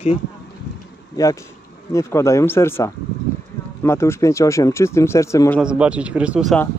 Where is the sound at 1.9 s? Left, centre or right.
Centre.